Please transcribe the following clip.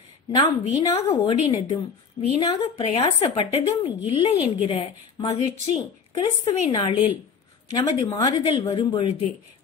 நாம் வீணாக ஓடினதும் வீணாக பிரயாசப்பட்டதும் இல்லை என்கிற மகிழ்ச்சி கிறிஸ்துவின் நாளில் நமது மாறுதல் வரும்பொழுது.